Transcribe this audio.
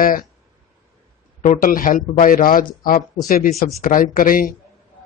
Total help bye राज, आप उसे भी सब्सक्राइब करें।